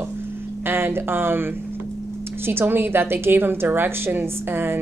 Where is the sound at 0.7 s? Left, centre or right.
Right.